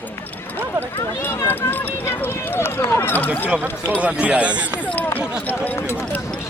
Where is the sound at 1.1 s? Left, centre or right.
Left.